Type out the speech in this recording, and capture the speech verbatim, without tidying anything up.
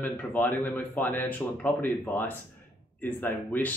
And providing them with financial and property advice is they wish.